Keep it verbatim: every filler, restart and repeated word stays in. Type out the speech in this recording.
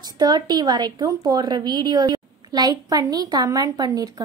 Thirty வரைக்கும் போடுற video like பண்ணி கமெண்ட் பண்ணியிருக்கணும்.